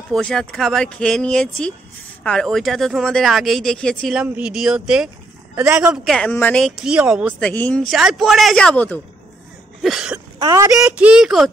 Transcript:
প্রসাদ খাবার খেয়ে নিয়েছি, আর ওইটা তো তোমাদের আগেই দেখিয়েছিলাম ভিডিওতে। দেখো মানে কি অবস্থা, হিংসায় পড়ে যাব তো। আরে কি।